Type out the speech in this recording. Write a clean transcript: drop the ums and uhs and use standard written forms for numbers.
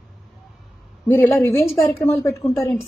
మీరు ఇలా రివెంజ్ కార్యక్రమాలు పెట్టుకుంటారేంటి?